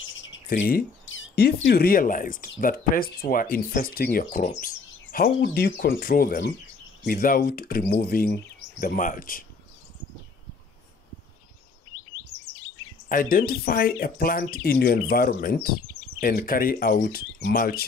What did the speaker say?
3. If you realized that pests were infesting your crops, how would you control them without removing the mulch? Identify a plant in your environment and carry out mulching.